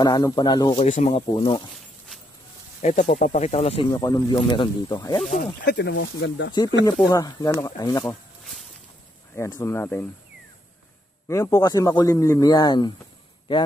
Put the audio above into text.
Panalong panalo ko kayo sa mga puno. Ito po, papakita ko lang sa inyo kung anong view meron dito. Ayan po. Ito mo, ang ganda. Sipin niyo po ha. Gano'n, ay nako. Ayan, zoom natin. Ngayon po kasi makulimlim yan. Kaya